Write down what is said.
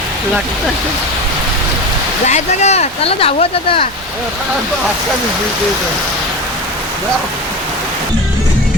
लागतं. जायचं का? चला, धावत आता.